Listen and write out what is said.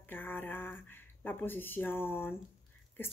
Cara, la posición, que